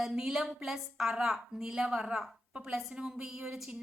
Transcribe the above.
നിലം പ്ലസ് അറ, നിലവറ. ഇപ്പൊ പ്ലസിന് മുമ്പ് ഈ ഒരു ചിഹ്നം.